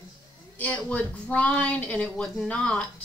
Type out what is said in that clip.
It would grind and it would not.